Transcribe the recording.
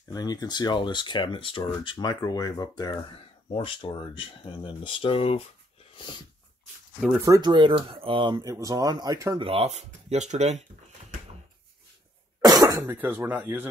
And then you can see all this cabinet storage, microwave up there, more storage, and then the stove. The refrigerator, it was on. I turned it off yesterday because we're not using